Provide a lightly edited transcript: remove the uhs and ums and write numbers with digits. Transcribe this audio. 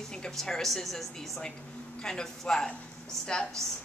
Think of terraces as these like kind of flat steps.